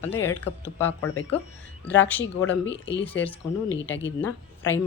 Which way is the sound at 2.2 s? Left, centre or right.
Left.